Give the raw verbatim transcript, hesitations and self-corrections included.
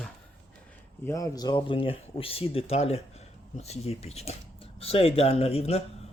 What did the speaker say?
Як зроблені усі деталі цієї пічки. Все ідеально рівне.